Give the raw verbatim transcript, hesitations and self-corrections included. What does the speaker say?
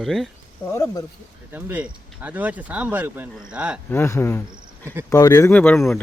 துவரம் பருப்பு. தம்பி, அதை வச்சு சாம்பாருக்கு பயன்படும்டா. ஆஹா. இப்போ அவர் எதுக்குமே பயன்பட மாட்டார்.